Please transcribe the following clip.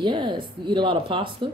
Yes. You eat a lot of pasta?